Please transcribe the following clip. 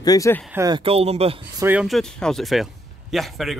Greavesy, goal number 300, how's it feel? Yeah, very good.